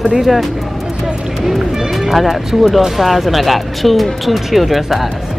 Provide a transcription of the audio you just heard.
For DJ? I got two adult size and I got two children size.